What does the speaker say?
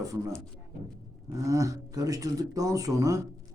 Tarafını. Karıştırdıktan sonra.